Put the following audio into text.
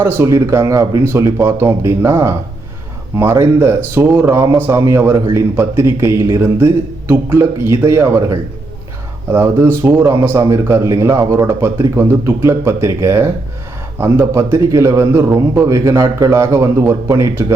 சொல்லியிருக்காங்க அப்படின்னு சொல்லி பார்த்தோம் அப்படின்னா, மறைந்த சோ ராமசாமி அவர்களின் பத்திரிகையிலிருந்து துக்ளக் இதய அவர்கள், அதாவது சோ ராமசாமி இருக்கார் இல்லைங்களா, அவரோட பத்திரிக்கை வந்து துக்ளக் பத்திரிக்கை. அந்த பத்திரிகையில் வந்து ரொம்ப வெகு நாட்களாக வந்து ஒர்க் பண்ணிட்டு இருக்க.